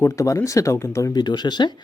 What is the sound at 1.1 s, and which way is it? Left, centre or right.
Speech, left.